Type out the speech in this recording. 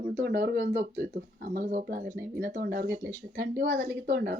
तोंडावर घेऊन झोपतोय तो. आम्हाला झोप लागत नाही बिना तोंडावर घेतल्याशिवाय. थंडी वाजायली की तोंडावर.